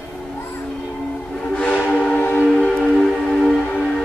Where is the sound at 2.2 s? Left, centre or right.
Left.